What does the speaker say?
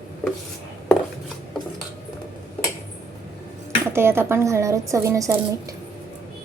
आता यात आपण घालणार आहोत चवीनुसार मीठ.